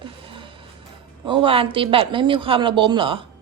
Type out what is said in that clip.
เมื่อวานตีแบตไม่มีความระบมเหรอ?